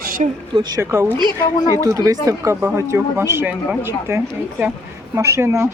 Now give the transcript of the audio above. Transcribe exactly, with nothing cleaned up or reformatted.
Ще площа Кавур. І тут виставка багатьох машин, бачите? І ця машина.